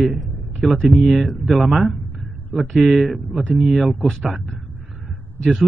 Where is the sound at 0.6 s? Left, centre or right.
Centre.